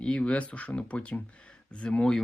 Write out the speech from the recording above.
І висушено потім зимою.